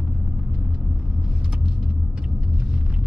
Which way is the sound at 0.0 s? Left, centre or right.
Right.